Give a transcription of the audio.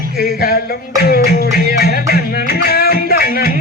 களும் கூடிய. தன்னன்னாம்.